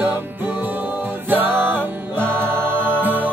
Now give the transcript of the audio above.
Tampu zang la.